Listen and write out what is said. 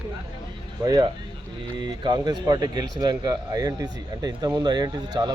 భయ్యా, ఈ కాంగ్రెస్ పార్టీ గెలిచినాక ఐఎన్టీయూసీ అంటే ఇంతకుముందు ఐఎన్టీయూసీ చాలా.